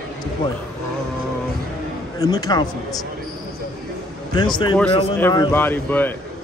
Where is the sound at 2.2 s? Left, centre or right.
Centre.